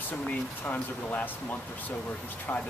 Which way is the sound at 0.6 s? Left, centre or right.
Left.